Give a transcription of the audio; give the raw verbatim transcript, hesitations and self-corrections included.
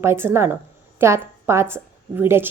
रुपयाचं नाणं, त्यात पाच विड्याची.